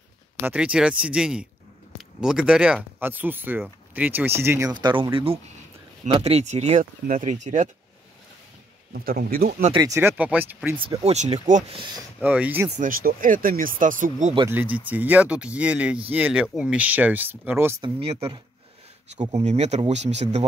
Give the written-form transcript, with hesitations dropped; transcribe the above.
На третий ряд сидений. Благодаря отсутствию третьего сиденья на втором ряду, на третий ряд, на втором ряду, на третий ряд попасть, в принципе, очень легко. Единственное, что это места сугубо для детей. Я тут еле-еле умещаюсь. Ростом метр, сколько у меня, 1,82 м.